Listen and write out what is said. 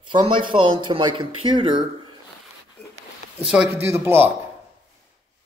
From my phone to my computer so I could do the block.